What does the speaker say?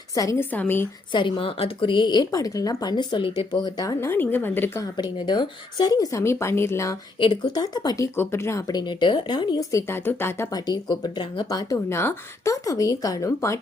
சரிங்க சாமி, சரிம்மா, அதுக்குரிய ஏற்பாடுகள்லாம் பண்ண சொல்லிட்டு போகத்தான் நான் இங்கே வந்திருக்கேன் அப்படின்னதும், சரிங்க சாமி பண்ணிடலாம், எதுக்கும் தாத்தா பாட்டியை கூப்பிடுறேன் அப்படின்னுட்டு ராணியும் சீதாத்தும் தாத்தா பாட்டியும் கூப்பிடுறாங்க. பார்த்தோன்னா தாத்தாவையும் காணும், பாட்டி.